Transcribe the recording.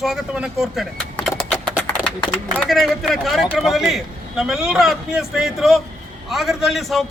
ಸ್ವಾಗತವನ್ನು ಕೋರ್ತೇನೆ. ಹಾಗೆಯೇ ಇವತ್ತಿನ ಕಾರ್ಯಕ್ರಮದಲ್ಲಿ ನಮ್ಮೆಲ್ಲರ ಆತ್ಮೀಯ ಸ್ನೇಹಿತರು ಆಗರದಳ್ಳಿ ಸಾವುಕಾರ.